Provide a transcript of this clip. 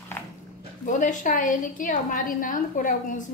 Vou deixar ele aqui, ó, marinando por alguns